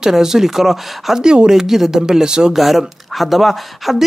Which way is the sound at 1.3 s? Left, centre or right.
Right.